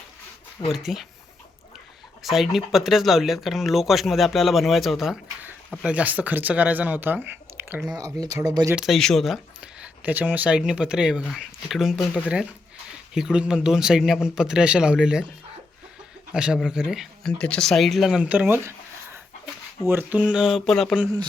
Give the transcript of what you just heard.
वरती साईडनी पत्रेच लावले आहेत, कारण लो कॉस्टमध्ये आपल्याला बनवायचा होता, आपल्याला जास्त खर्च करायचा नव्हता, कारण आपला थोडा बजेटचा इश्यू होता. त्याच्यामुळे साईडनी पत्रे आहे बघा, इकडून पण पत्रे आहेत, इकडून पण, दोन साईडने आपण पत्रे असे लावलेले आहेत अशा प्रकारे. आणि त्याच्या साईडला नंतर मग वरतून पण आपण.